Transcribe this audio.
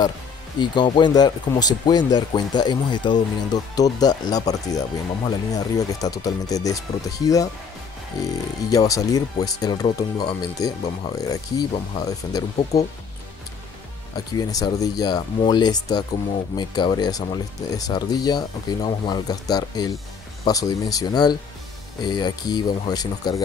Y como se pueden dar cuenta, hemos estado dominando toda la partida. Bien, vamos a la línea de arriba que está totalmente desprotegida. Y ya va a salir pues el Rotom nuevamente. Vamos a ver aquí, vamos a defender un poco. Aquí viene esa ardilla molesta, como me cabrea esa ardilla. Ok, no vamos a malgastar el paso dimensional. Aquí vamos a ver si nos carga.